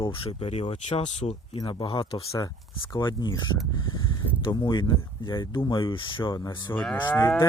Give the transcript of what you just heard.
Довший період часу і набагато все складніше. Тому я й думаю, що на сьогоднішній день.